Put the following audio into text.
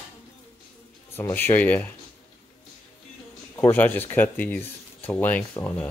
So I'm going to show you. Of course, I just cut these to length on a